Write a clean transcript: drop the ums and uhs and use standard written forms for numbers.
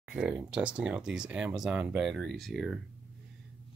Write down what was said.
Okay, I'm testing out these Amazon batteries here.